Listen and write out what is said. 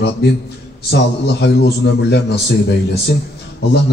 Rabbim sağlıklı, hayırlı uzun ömürler nasip eylesin. Allah.